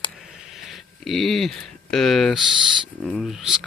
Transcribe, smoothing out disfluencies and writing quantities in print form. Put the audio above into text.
І